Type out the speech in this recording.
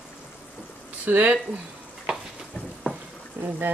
To it. And then